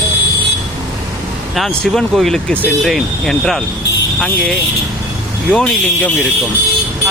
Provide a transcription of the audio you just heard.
நான் சிவன் கோயிலுக்கு சென்றேன் என்றால் அங்கே யோனிலிங்கம் இருக்கும்.